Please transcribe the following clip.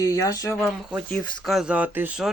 І я ще вам хотів сказати, що.